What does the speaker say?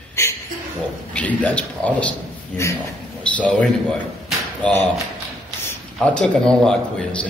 Well, gee, that's Protestant, you know. So anyway, I took an online quiz.